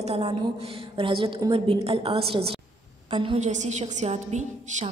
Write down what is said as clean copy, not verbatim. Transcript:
अन्हु और हज़रत उमर बिन अल आस रज़ी अन्हु जैसी शख्सियात भी शामिल।